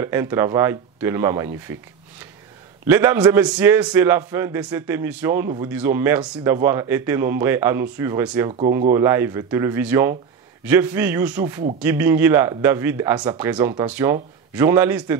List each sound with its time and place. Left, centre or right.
0.0 s speech: centre